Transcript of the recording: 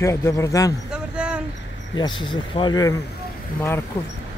Dobar dan. Dobar dan. Ja se zahvaljujem Marku.